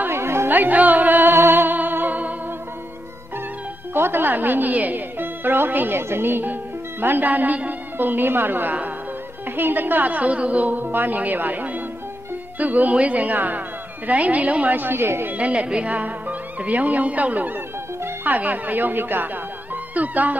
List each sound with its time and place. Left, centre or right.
0.0 s music: right
0.5 s music: right
3.9 s speech: right
15.3 s speech: right
19.7 s music: right